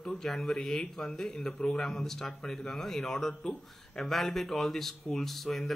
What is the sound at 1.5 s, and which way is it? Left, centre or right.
Speech, left.